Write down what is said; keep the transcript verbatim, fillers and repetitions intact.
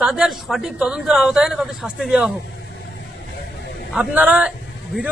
তাদের সঠিক তদন্তের আওতায় এনে তাদের শাস্তি দেওয়া হোক। আপনারা ভিডিও।